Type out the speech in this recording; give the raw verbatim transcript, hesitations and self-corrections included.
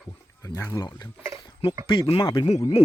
แล้วย่างเลาะแล้ว นกปีบมันมาเป็นหมู่เป็นหมู่